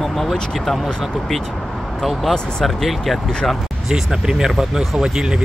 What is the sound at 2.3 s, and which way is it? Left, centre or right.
Speech, centre.